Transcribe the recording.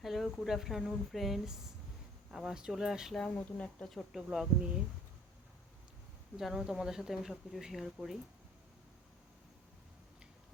Hello, good afternoon friends, আবার চলে আসলাম নতুন একটা ছোট্ট ব্লগ নিয়ে। জানো, তোমাদের সাথে আমি সব কিছু শেয়ার করি।